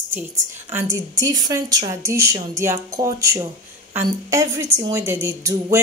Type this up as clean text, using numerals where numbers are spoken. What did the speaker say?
State and the different tradition, their culture and everything wey dem dey do.